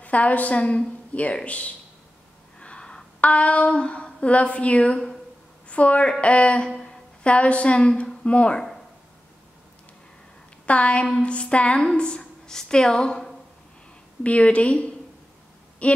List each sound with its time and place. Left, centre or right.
0.0 s a woman's voice: left
2.6 s a sound: centre
3.2 s a woman's voice: left
7.2 s a woman's voice: left
10.6 s a woman's voice: left
14.2 s a woman's voice: left